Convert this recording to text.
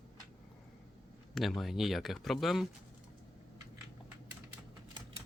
Немає ніяких проблем.